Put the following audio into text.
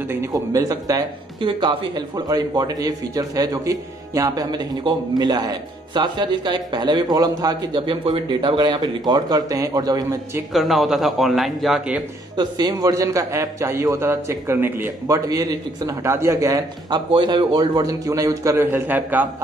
देखने को मिल सकता है, क्योंकि काफी हेल्पफुल और इंपॉर्टेंट ये फीचर्स है जो कि यहाँ पे हमें देखने को मिला है। साथ साथ इसका एक पहले भी प्रॉब्लम था कि जब भी हम कोई भी डेटा वगैरह यहाँ पे रिकॉर्ड करते हैं और जब हमें चेक करना होता था ऑनलाइन जाके, तो सेम वर्जन का ऐप चाहिए होता था चेक करने के लिए, बट ये रिस्ट्रिक्शन हटा दिया गया है। आप कोई सा भी ओल्ड वर्जन क्यों ना यूज कर रहे हो हेल्थ ऐप का,